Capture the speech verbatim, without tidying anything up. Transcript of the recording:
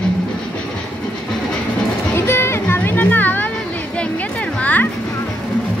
ಇದು ನವೀನನ್ನ ಆವಾಜ್ ಇದು ಹೆಂಗೆ தெரியுமா?